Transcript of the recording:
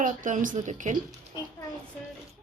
Baharatlarımızı da dökelim. İlk hangisini?